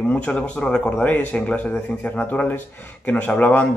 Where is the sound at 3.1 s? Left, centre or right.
Left.